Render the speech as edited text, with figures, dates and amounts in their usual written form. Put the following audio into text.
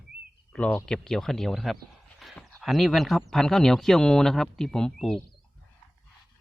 รอเก็บเกี่ยวข้าวเหนียวนะครับ พันธุ์นี้เป็นครับพันธุ์ข้าวเหนียวเขี้ยวงูนะครับ ที่ผมปลูก